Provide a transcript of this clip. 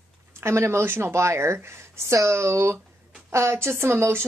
I'm an emotional buyer, so just some emotional